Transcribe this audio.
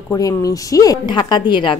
করে মিশিয়ে ঢাকা দিয়ে রাখবো।